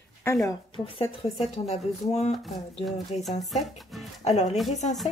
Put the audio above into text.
Alors, pour cette recette, on a besoin de raisins secs. Alors, les raisins secs,